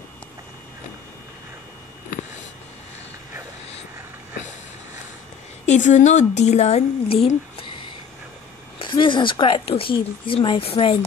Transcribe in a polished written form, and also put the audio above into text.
If you know Dylan Lim, please subscribe to him. He's my friend.